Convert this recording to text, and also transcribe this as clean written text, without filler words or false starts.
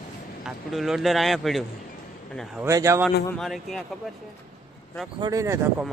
આપણું લોડર અહીંયા પડ્યું છે અને હવે જવાનું છે મારે ક્યાં ખબર છે? રખોડીને ધક્કો.